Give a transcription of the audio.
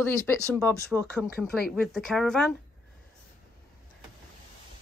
These bits and bobs will come complete with the caravan.